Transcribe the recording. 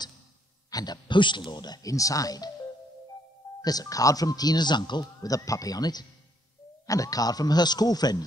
And a postal order inside. There's a card from Tina's uncle with a puppy on it, and a card from her school friends.